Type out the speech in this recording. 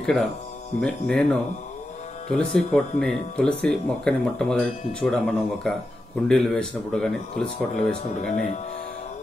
ఇక్కడ నేను తులసి కోటని, తులసి మొక్కని మొట్టమొదటి నుంచి కూడా మనం ఒక కుండీలు వేసినప్పుడు కానీ, తులసి కోటలు వేసినప్పుడు కానీ.